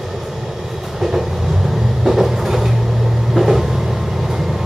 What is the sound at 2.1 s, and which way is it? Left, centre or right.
Vehicle, centre.